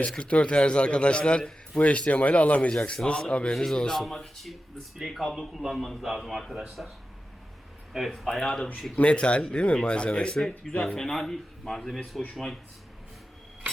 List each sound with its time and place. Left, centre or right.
0.1 s a man's voice: left; by 6.9 s centre
7.9 s a man's voice: centre
9.0 s a man's voice: left
10.8 s a man's voice: centre